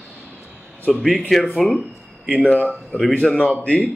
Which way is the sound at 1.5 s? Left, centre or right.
Centre.